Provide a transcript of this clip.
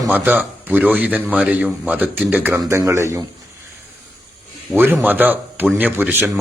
മത പുരോഹിതന്മാരെയും മതത്തിന്റെ ഗ്രന്ഥങ്ങളെയും ഒരു മത പുണ്യപുരുഷന്മാർ.